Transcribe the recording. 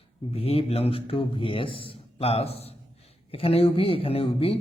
V belongs to VS plus এখানে UV, এখানে UV.